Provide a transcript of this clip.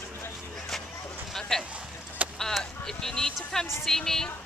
Okay. If you need to come see me,